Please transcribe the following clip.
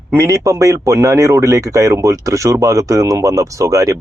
mini പമ്പയിൽ പൊന്നാനി റോഡിലേക്ക് കയറുമ്പോൾ തൃശൂർ ഭാഗത്തു നിന്നും വന്ന സ്വകാര്യ